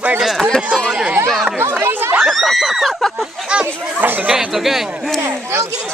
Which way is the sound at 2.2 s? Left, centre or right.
Centre.